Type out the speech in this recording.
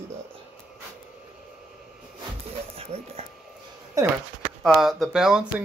See that? Yeah, right there. Anyway, the balancing